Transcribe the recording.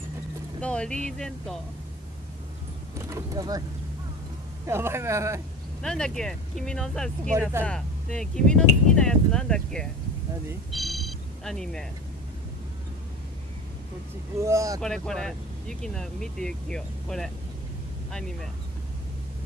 どう？リーゼント。やばいやばいやばい。なんだっけ、君のさ、好きなさ、ねえ、君の好きなやつなんだっけ？何？アニメ。こっち。うわー。これこれ。ユキの見て、ユキよ。これアニメ。